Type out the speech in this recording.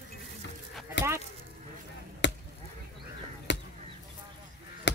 Attack.